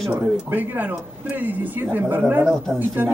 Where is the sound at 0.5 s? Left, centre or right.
Right.